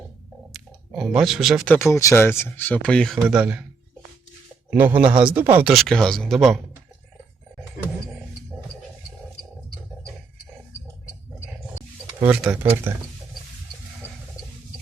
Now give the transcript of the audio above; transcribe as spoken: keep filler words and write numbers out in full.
О, бач, вже в тебе виходить. Все, поїхали далі. Ногу на газ. Добав трошки газу, добав. Угу. Повертай, повертай.